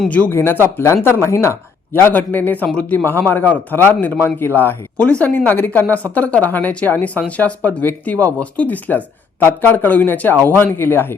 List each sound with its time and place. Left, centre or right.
0.3 s a man's voice: left
1.9 s a man's voice: left